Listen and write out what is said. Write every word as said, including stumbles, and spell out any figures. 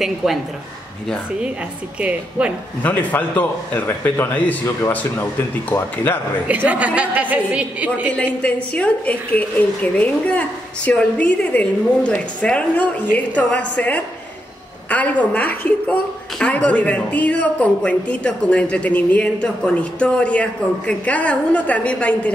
Encuentro. Mirá. ¿Sí? Así que, bueno. No le falto el respeto a nadie, sino que va a ser un auténtico aquelarre. Yo creo que sí, sí, porque la intención es que el que venga se olvide del mundo externo y esto va a ser algo mágico, Qué algo bueno. divertido, con cuentitos, con entretenimientos, con historias, con que cada uno también va a interactuar.